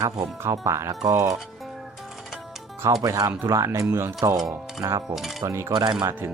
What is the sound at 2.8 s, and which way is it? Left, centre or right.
Speech, right.